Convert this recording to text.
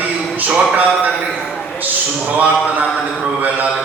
చోట తండ్రి శుభవార్త నా తండ్రి ప్రభు వెళ్ళాలి.